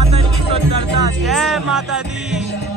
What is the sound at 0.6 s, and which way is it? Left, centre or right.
Music, right.